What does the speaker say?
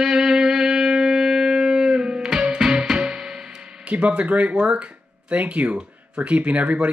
Keep up the great work. Thank you for keeping everybody